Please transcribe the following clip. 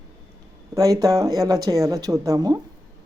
రైతా ఎలా చేయాలో చూద్దాము.